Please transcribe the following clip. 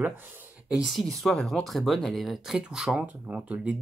Et ici, l'histoire est vraiment très bonne, elle est très touchante, on te le